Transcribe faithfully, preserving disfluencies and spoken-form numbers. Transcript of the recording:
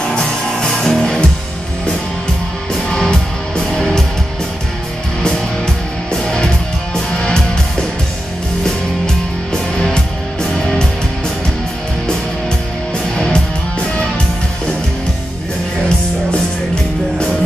It gets so sticky down.